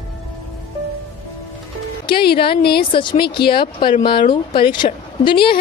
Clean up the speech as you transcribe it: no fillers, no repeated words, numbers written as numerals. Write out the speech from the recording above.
क्या ईरान ने सच में किया परमाणु परीक्षण? दुनिया।